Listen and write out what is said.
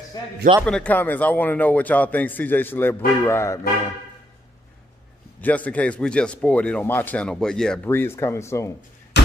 Drop in the comments. I want to know what y'all think CJ should let Bree ride, man. Just in case we just spoiled it on my channel. But yeah, Bree is coming soon.